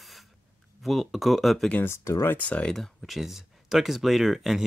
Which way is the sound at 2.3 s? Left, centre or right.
Left.